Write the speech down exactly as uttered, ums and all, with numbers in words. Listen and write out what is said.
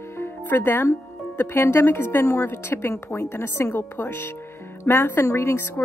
For them, the pandemic has been more of a tipping point than a single push. Math and reading scores.